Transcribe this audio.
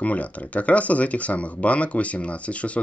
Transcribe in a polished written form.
Аккумуляторы как раз из этих самых банок 18600.